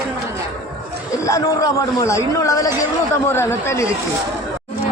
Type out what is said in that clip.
எல்லாம் 100 ரூபா போடுமோல. இன்னும் லெவலுக்கு 250 ரூபா நெத்தலி இருக்கு.